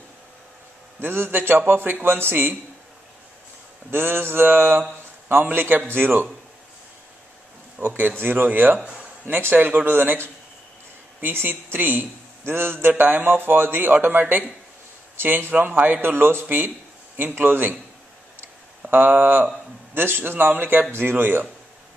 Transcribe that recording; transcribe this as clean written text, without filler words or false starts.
This is the chopper frequency. This is normally kept 0. Okay, 0 here. Next I will go to the next PC3. This is the timer for the automatic change from high to low speed in closing. This is normally kept 0 here.